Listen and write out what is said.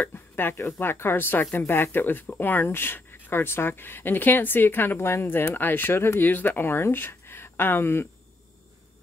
Backed it with black cardstock, then backed it with orange cardstock. And you can't see it kind of blends in. I should have used the orange.